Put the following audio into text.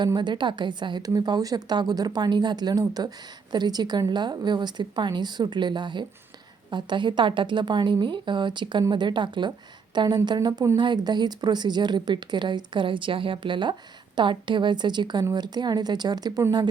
चिकनमध्ये टाकायचं आहे. तुम्ही पाहू शकता, अगोदर पाणी घातलं नव्हतं तरी चिकनला व्यवस्थित पाणी सुटलेलं आहे. आता हे ताटातलं पाणी मी चिकनमध्ये टाकलं. त्यानंतरनं पुन्हा एकदा हीच प्रोसिजर रिपीट करायची आहे आपल्याला. ताट ठेवायचं चिकनवरती आणि त्याच्यावरती पुन्हा.